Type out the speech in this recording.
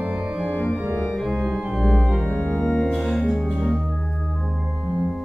(no speech)